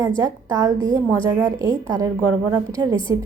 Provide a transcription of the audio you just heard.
যাক তাল দিয়ে মজাদার এই তালের গড়গড়া পিঠার রেসিপি।